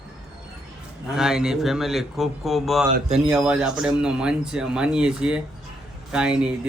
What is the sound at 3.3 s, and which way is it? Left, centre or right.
Speech, centre.